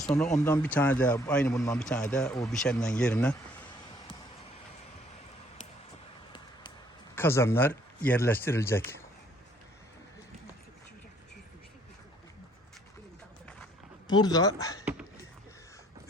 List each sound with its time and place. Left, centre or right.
0.0 s speech: centre
7.2 s speech: centre
14.1 s speech: centre